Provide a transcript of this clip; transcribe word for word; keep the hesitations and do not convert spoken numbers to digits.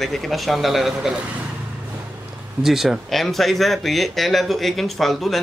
देखिए कितना शानदार लग रहा था colour. जी sir. M size है तो ये एल है तो एक इंच फालतू।